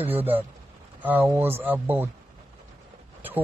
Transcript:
You that I was about to.